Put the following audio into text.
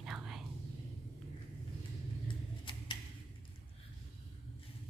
น้องเอ้ย